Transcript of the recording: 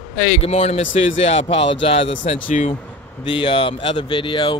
Hey, good morning, Miss Susie. I apologize. I sent you the other video.